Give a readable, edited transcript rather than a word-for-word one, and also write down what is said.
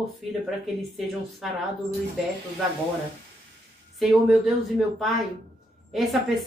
Filha, para que eles sejam sarados, libertos agora. Senhor, meu Deus e meu Pai, essa pessoa.